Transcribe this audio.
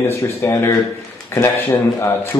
Industry standard connection.